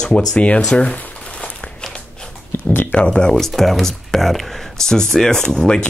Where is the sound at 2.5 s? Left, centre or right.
Left.